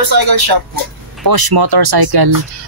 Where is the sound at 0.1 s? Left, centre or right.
Right.